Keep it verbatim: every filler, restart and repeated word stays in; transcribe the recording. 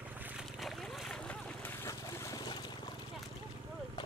Kiếm nó. Chặt nó.